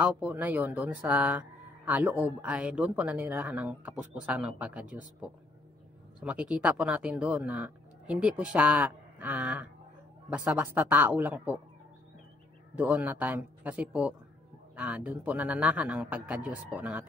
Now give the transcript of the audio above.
Po na yon doon sa loob ay doon po nanirahan ng kapuspusan ng pagka-Diyos po. So makikita po natin doon na hindi po siya basta-basta tao lang po doon na time kasi po doon po nananahan ang pagka-Diyos po ng ating.